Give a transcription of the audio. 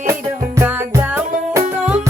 না যামু।